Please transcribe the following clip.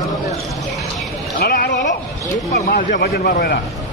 હાલો હાલો હાલો, ઉપર માલ છે વજન વાળો એના.